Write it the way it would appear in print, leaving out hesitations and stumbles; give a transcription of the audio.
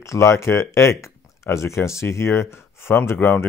Like an egg, as you can see here, from the ground.